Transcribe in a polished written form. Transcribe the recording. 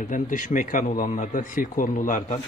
Dış mekan olanlardan, silikonlulardan.